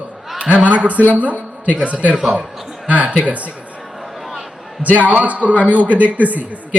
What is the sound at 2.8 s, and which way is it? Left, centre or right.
Speech, right.